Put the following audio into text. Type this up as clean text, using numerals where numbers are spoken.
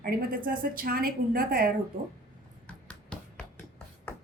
आणि मग त्याचा असं छान एक उंडा तयार होतो.